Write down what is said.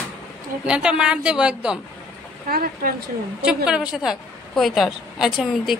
না তো মার দেবো একদম। চুপ করে বসে থাক। কই তার? আচ্ছা আমি দেখ।